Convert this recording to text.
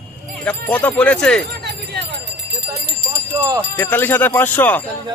এটা কত পড়েছে? 43,500।